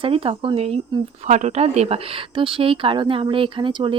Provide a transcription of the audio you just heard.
তখন এই ফটোটা দেবা। তো সেই কারণে আমরা এখানে চলে।